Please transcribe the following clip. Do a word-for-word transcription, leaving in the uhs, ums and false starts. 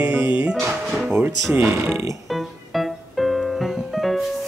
옳지.